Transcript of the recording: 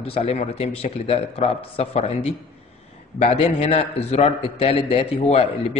ادوس عليه مرتين بالشكل ده القراءة بتتصفر عندي. بعدين هنا الزرار الثالث دياتي هو اللي.